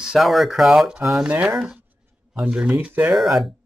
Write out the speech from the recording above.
Sauerkraut on there, underneath there. I